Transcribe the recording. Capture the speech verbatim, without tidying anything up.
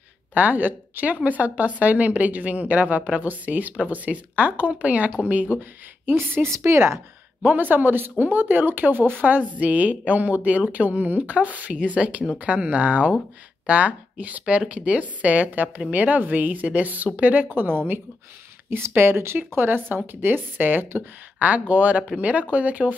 tá? Já tinha começado a passar e lembrei de vir gravar pra vocês, pra vocês acompanhar comigo e se inspirar. Bom, meus amores, o modelo que eu vou fazer é um modelo que eu nunca fiz aqui no canal, tá? Espero que dê certo, é a primeira vez, ele é super econômico. Espero de coração que dê certo. Agora, a primeira coisa que eu vou